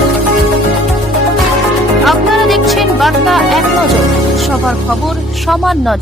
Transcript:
আপনারা দেখছেন বার্তা এক নজর, সবার খবর সমান নজর।